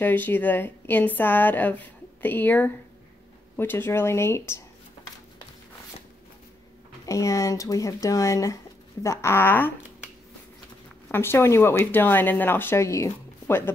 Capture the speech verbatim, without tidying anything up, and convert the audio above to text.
Shows you the inside of the ear, which is really neat. And we have done the eye. I'm showing you what we've done, and then I'll show you what the